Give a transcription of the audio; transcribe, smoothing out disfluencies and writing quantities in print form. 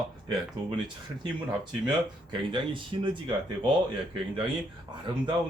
예, 두 분이 잘 힘을 합치면 굉장히 시너지가 되고, 예, 굉장히 아름다운.